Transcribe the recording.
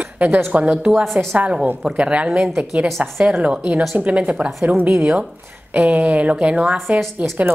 Entonces, cuando tú haces algo porque realmente quieres hacerlo y no simplemente por hacer un vídeo, lo que no haces, y es que